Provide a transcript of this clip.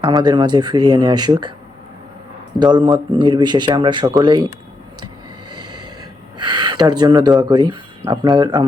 আমাদের মাঝে ফিরিয়ে নিয়ে আসুক। দলমত নির্বিশেষে আমরা সকলেই তার জন্য দোয়া করি। আপনার।